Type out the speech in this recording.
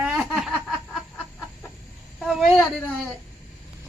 Mwĩra ndĩrahe.